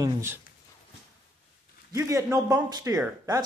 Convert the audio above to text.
You get no bump steer. That's